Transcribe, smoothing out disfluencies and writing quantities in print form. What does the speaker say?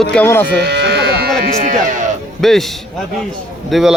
দুধ কেমন আছে? 20 লিটার। 20। হ্যাঁ, 20। দুই বেলা।